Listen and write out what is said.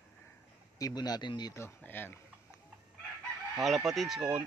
ibon natin dito. Ayan. Mga kalapatids,